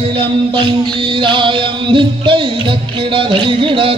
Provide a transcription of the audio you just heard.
പങ്കീരായം ധിത്തൈ തക്കിട ധരികിട.